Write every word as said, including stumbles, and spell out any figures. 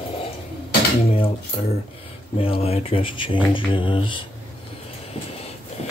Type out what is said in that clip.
Email or mail address changes.